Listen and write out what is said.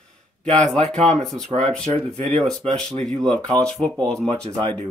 Guys, like, comment, subscribe, share the video, especially if you love college football as much as I do.